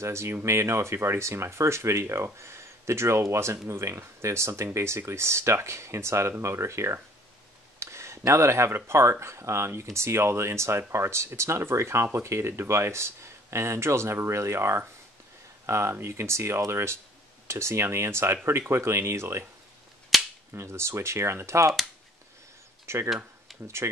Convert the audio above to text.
As you may know if you've already seen my first video, the drill wasn't moving. There's something basically stuck inside of the motor here. Now that I have it apart, you can see all the inside parts. It's not a very complicated device, and drills never really are. You can see all there is to see on the inside pretty quickly and easily. There's the switch here on the top, trigger. The trigger.